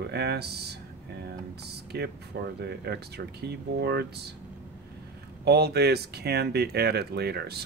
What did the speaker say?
US and skip for the extra keyboards. All this can be added later.